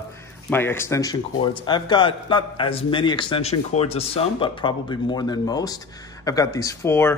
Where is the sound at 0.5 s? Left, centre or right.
Centre.